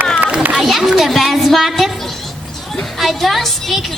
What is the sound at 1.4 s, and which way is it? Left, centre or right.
Speech, centre.